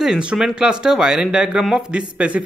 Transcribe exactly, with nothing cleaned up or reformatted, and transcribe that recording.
The instrument cluster wiring diagram of this specific.